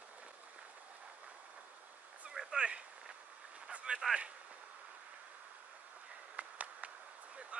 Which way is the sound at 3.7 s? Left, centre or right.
Right.